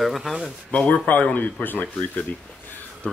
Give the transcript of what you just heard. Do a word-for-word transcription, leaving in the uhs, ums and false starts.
seven hundred. But we'll probably only be pushing like three fifty.